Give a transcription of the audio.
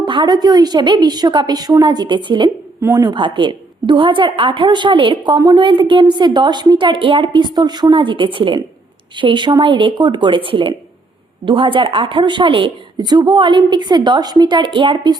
ভারতীয় হিসেবে বিশ্বকাপে সোনা জিতেছিলেন মনু ভাকের। 2018 সালের কমনওয়েলথ গেমসে 10 মিটার এয়ার পিস্তল সোনা জিতেছিলেন। সেই সময় রেকর্ড গড়েছিলেন। 2018 সালে যুব অলিম্পিক্সে 10 মিটার এয়ার পিস্তল।